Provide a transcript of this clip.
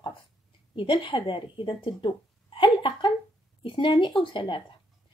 إذا حذاري، إذا تدو على الأقل 2 أو 3.